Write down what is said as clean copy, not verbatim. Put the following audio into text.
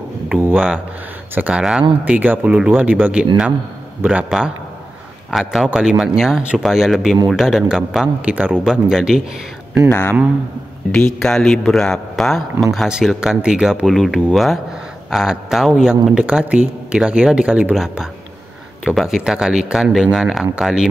32. Sekarang 32 dibagi 6 berapa? Atau kalimatnya supaya lebih mudah dan gampang kita rubah menjadi 6 dikali berapa menghasilkan 32 atau yang mendekati, kira-kira dikali berapa? Coba kita kalikan dengan angka 5.